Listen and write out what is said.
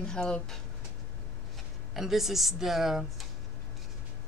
Help. And this is the